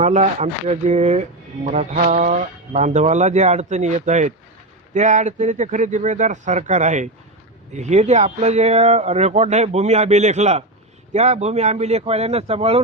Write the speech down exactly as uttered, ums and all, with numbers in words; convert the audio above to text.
मला आमच्या जे मराठा बांधवाला जे अडचणी येत आहेत, त्या अडचणीचे खरे जिम्मेदार सरकार आहे. हे जे आपलं जे रेकॉर्ड आहे भूमी अभिलेखला, त्या भूमी अभिलेखवाल्यांना सांभाळून.